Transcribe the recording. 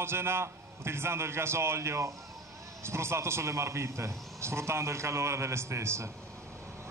Utilizzando il gasolio spruzzato sulle marmite, sfruttando il calore delle stesse.